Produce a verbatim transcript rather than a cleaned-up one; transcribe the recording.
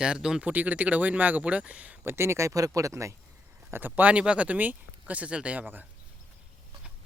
चार दोन फूट इकडे तिकडे होईन मागं पुढं, पण त्याने काही फरक पडत नाही. आता पाणी बघा तुम्ही कसं चालतं ह्या बघा.